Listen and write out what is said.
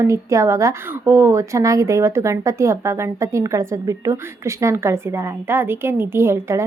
ನಿತ್ಯ ಅವಾಗ, ಓ ಚೆನ್ನಾಗಿದೆ, ಇವತ್ತು ಗಣಪತಿ ಹಬ್ಬ, ಗಣಪತಿನ ಕಳ್ಸೋದು ಬಿಟ್ಟು ಕೃಷ್ಣನ ಕಳಿಸಿದ್ದಾರೆ ಅಂತ. ಅದಕ್ಕೆ ನಿಧಿ ಹೇಳ್ತಾಳೆ.